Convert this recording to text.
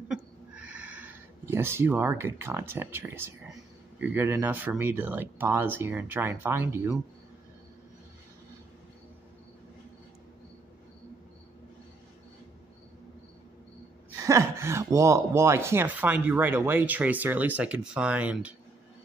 Yes, you are good content, Tracer. You're good enough for me to, like, pause here and try and find you. While I can't find you right away, Tracer, at least I can find